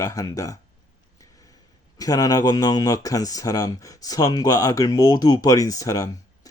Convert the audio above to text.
한다. 편안하고 넉넉한 사람, 선과 악을 모두 버린 사람.